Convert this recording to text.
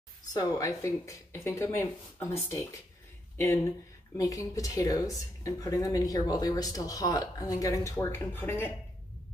So I think I made a mistake in making potatoes and putting them in here while they were still hot and then getting to work and putting it.